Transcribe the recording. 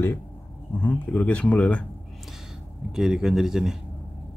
Cikgu lukis semula lah. Okey, dia akan jadi macam ni.